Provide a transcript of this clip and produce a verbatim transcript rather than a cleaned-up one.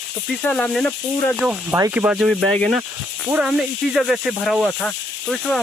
तो पिछला हमने ना पूरा जो भाई के पास जो भी बैग है ना पूरा हमने इसी जगह से भरा हुआ था। तो इस बार।